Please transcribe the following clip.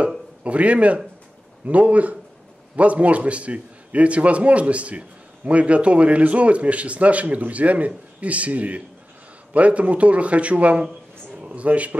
Время новых возможностей. И эти возможности мы готовы реализовывать вместе с нашими друзьями из Сирии. Поэтому тоже хочу вам, значит,